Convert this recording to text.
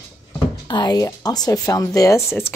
I also found this. It's